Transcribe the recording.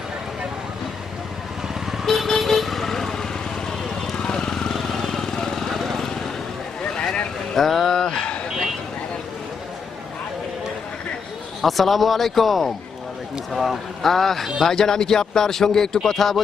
আসসালামু আলাইকুম। ওয়ালাইকুম সালাম। ভাইজান, আমি কি আপনার সঙ্গে একটু কথা বলতে